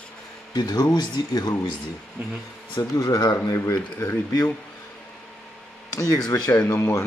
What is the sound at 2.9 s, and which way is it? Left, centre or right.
Speech, left.